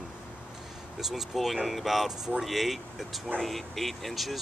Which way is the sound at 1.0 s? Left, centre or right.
Centre.